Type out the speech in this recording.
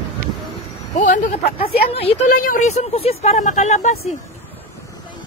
Oh, ando ka pa. Kasi ano, ito lang yung reason ko, sis, para makalabas eh.